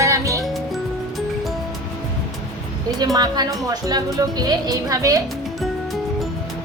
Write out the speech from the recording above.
আমি এই যে মাখানো মশলাগুলোকে এইভাবে।